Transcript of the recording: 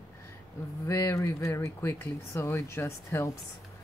very, very quickly, so it just helps.